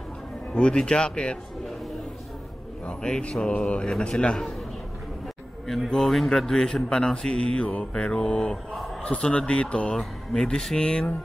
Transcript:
Hoodie jacket. Okay, so yan na sila. Ongoing graduation pa ng CEU, pero susunod dito, medicine.